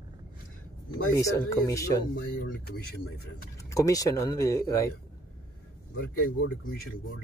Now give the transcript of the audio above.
Based on My salary is commission. No, my only commission, my friend. Commission only, right? Working good, commission good.